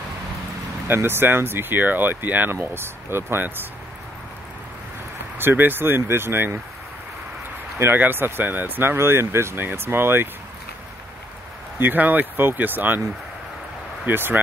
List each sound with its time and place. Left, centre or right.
0.8 s speech: right
2.5 s speech: right
5.4 s speech: right
7.8 s speech: right
11.8 s speech: right
14.0 s speech: right